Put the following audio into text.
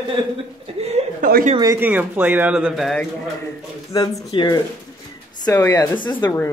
Oh, you're making a plate out of the bag. That's cute. So yeah, this is the room.